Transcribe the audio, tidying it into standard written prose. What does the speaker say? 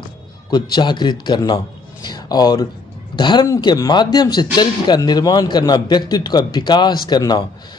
को जागृत करना और धर्म के माध्यम से चरित्र का निर्माण करना, व्यक्तित्व का विकास करना।